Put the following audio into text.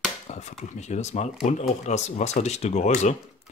Vertue ich mich jedes Mal. Und auch das wasserdichte Gehäuse.